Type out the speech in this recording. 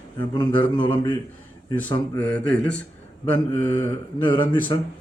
Bunun derdinde olan bir insan değiliz. Ben ne öğrendiysem.